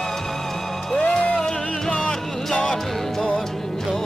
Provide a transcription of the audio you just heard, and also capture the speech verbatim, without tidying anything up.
Oh, Lord, Lord, Lord, Lord.